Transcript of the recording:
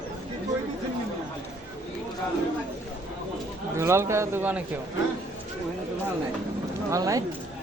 দুলাল কাকার দোকানে কেউ মাল নাই?